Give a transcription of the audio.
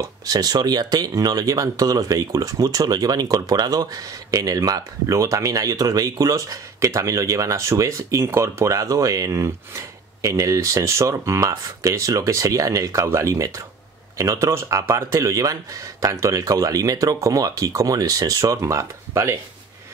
Sensor IAT no lo llevan todos los vehículos, muchos lo llevan incorporado en el MAP. Luego también hay otros vehículos que también lo llevan a su vez incorporado en el sensor MAF, que es lo que sería en el caudalímetro. En otros, aparte, lo llevan tanto en el caudalímetro como aquí, como en el sensor MAP, ¿vale?